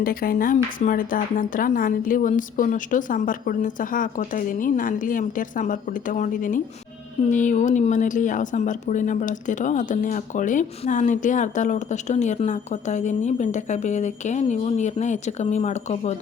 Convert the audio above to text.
ಬೆಂಡೆಕಾಯಿನ mix ಮಾಡಿದ್ದಾದ ನಂತರ ನಾನಿಲ್ಲಿ 1 ಸ್ಪೂನಷ್ಟು ಸಾಂಬಾರು ಪುಡಿನೂ ಸಹ ಹಾಕೋತಾ ಇದ್ದೀನಿ. ನಾನಿಲ್ಲಿ MTR sambar ಪುಡಿ ತೊಗೊಂಡಿದ್ದೀನಿ. ನೀವು ನಿಮ್ಮ ಮನೇಲಿ ಯಾವ ಸಾಂಬಾರು ಪುಡಿನ ಬಳಸ್ತೀರೋ ಅದನ್ನೇ ಹಾಕ್ಕೊಳ್ಳಿ. ನಾನಿಲ್ಲಿ ಅರ್ಧ ಲೋಟದಷ್ಟು ನೀರನ್ನ ಹಾಕ್ಕೋತಾ ಇದ್ದೀನಿ ಬೆಂಡೆಕಾಯಿ ಬೇಯೋದಕ್ಕೆ. ನೀವು ನೀರನ್ನ ಹೆಚ್ಚು ಕಮ್ಮಿ ಮಾಡ್ಕೋಬೋದು.